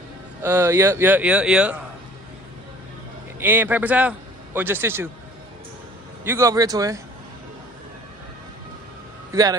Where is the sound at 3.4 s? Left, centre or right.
Centre.